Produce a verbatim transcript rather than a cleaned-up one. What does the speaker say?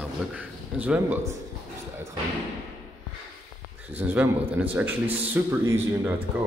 Namelijk een zwembad. Dit is de uitgang. Dit is een zwembad. En het is actually super easy om daar te komen.